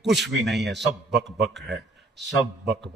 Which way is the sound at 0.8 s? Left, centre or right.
Right.